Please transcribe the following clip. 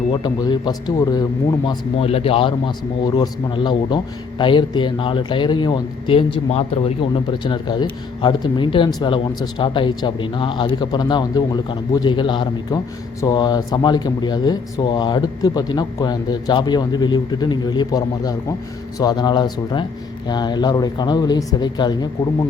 ஓட்டும்போது ஃபஸ்ட்டு ஒரு 3 மாதமோ இல்லாட்டி 6 மாதமோ 1 வருஷமோ நல்லா ஓடும். டயர் 4 டயரையும் வந்து தேஞ்சு மாற்றுற வரைக்கும் ஒன்றும் பிரச்சனை இருக்காது. அடுத்து மெயின்டெனன்ஸ் வேலை ஒன்ஸ் ஸ்டார்ட் ஆயிடுச்சு அப்படின்னா அதுக்கப்புறம் தான் வந்து உங்களுக்கான பூஜைகள் ஆரம்பிக்கும். ஸோ சமாளிக்க முடியாது. ஸோ அடுத்து பார்த்திங்கன்னா அந்த ஜாபையே வந்து வெளியே விட்டுட்டு நீங்கள் வெளியே போகிற மாதிரி தான் இருக்கும். ஸோ அதனால் சொல்கிறேன், எல்லாருடைய கனவுகளையும் சிதைக்காதீங்க. குடும்பம்.